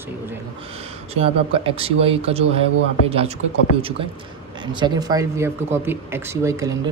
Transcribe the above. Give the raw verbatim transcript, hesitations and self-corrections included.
सही हो जाएगा। सो यहाँ पे आपका x you आई का जो है वो यहाँ पे जा चुका है, कॉपी हो चुका है। And second file we have to copy X U I calendar.